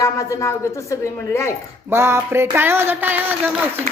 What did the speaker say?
रामाचं नाव घेतो, सगळी मंडळी ऐका. बापरे, टाळ्या वाजवा, टाळ्या वाजवा मावशी.